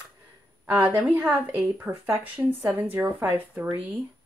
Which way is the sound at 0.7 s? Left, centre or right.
Right.